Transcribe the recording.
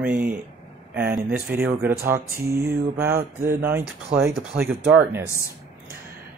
And in this video we're going to talk to you about the ninth plague, the Plague of Darkness.